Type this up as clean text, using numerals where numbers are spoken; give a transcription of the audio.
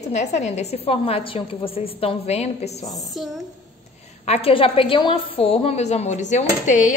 Né, Sarinha? Desse formatinho que vocês estão vendo, pessoal. Sim. Aqui eu já peguei uma forma, meus amores. Eu untei.